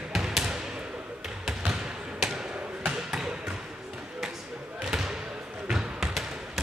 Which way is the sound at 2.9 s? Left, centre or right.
Centre.